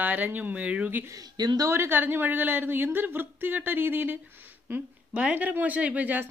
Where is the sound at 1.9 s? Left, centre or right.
Right.